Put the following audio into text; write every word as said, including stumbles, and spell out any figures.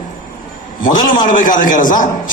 ಮೊದಲು ಮಾಡಬೇಕಾದ ಕೆಲಸ.